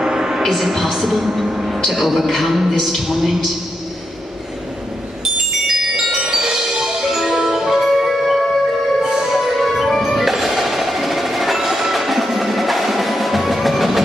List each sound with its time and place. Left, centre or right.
0.0 s music: centre
0.4 s a man's voice: centre
5.2 s marimba: centre
9.0 s music: centre
10.0 s percussion: centre